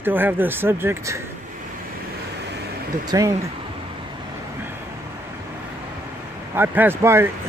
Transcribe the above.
Still have the subject detained. I passed by.